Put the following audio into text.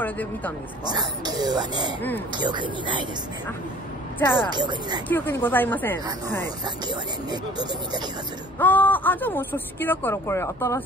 れで見たんですか？サンキューはね、記憶にないですね。あ、じゃあ記憶にない。記憶にございません。サンキューはね、ネットで見た気がする。あ、じゃあもう書式だからこれ新し